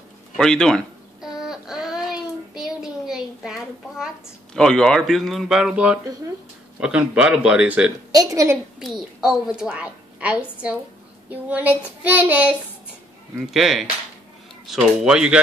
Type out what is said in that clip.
What are you doing? I'm building a BattleBot. Oh, you are building a BattleBot? Mm-hmm. What kind of BattleBot is it? It's gonna be overdrive. I will show you when it's finished. Okay. So what you guys